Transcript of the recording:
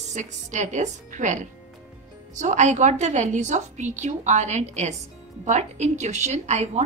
6, that is 12. So I got the values of P, Q, R and S. But in question I want